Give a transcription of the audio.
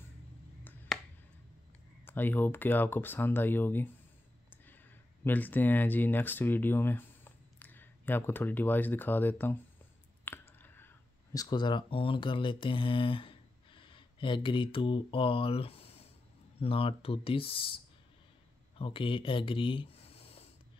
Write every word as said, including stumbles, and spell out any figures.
I hope कि आपको पसंद आई होगी। मिलते हैं जी नेक्स्ट वीडियो में। ये आपको थोड़ी डिवाइस दिखा देता हूँ। इसको ज़रा ऑन कर लेते हैं। Agree to all, not to this, okay agree.